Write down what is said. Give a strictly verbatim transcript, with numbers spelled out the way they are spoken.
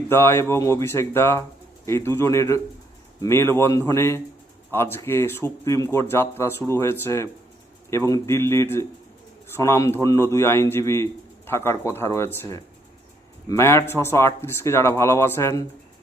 দা এবং অভিষেক দা, এই দুজনের মেলবন্ধনে আজকে সুপ্রিম কোর্ট যাত্রা শুরু হয়েছে এবং দিল্লির স্বনামধন্য দুই আইনজীবী থাকার কথা রয়েছে। ম্যাট ছশো আটত্রিশকে যারা ভালোবাসেন।